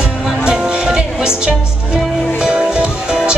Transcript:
Wonder if it was just me.